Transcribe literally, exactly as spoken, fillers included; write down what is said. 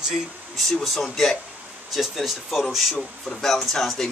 You see what's on deck. Just finished the photo shoot for the Valentine's Day.